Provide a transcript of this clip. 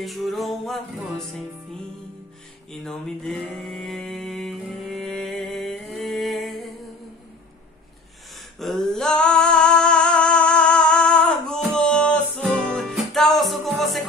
Jurou um amor sem fim e não me deu. Largo o osso, tá osso com você.